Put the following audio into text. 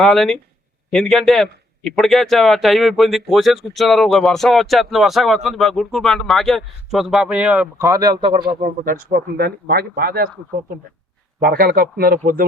జనాలని. ఎందుకంటే ఇప్పటికే టైం అయిపోయింది, కోసేసి కూర్చున్నారు. ఒక వర్షం వచ్చేస్తుంది, వర్షం వస్తుంది, గుడుకుడు అంటే మాకే చూస్తుంది పాపం, ఏ కార్లు వెళ్తా కూడా పాపం తడిసిపోతుంది అని మాకే బాధ వేస్తుంది చూస్తుంటే. బరకాలు కప్పుతున్నారు పొద్దున్న.